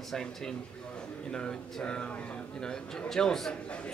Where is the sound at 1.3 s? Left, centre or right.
Left.